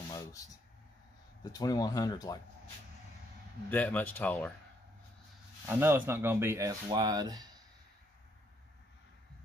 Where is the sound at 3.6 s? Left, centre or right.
Centre.